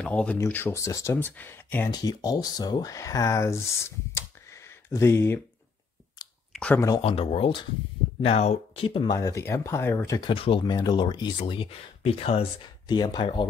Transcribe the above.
And all the neutral systems. And he also has the criminal underworld. Now, keep in mind that the Empire can control Mandalore easily because the Empire already